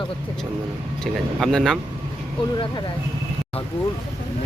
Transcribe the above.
থেকে। চন্দন, ঠিক আছে। আপনার নাম? অনুরাধা রায়। ঠাকুর।